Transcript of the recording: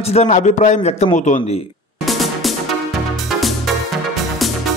మంచిదన్న అభిప్రాయం వ్యక్తమవుతోంది.